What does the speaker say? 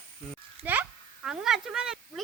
ദേ, അങ്ങ് അച്ഛമ്മനെ.